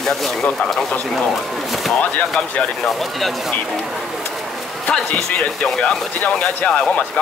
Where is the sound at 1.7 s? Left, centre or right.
Centre.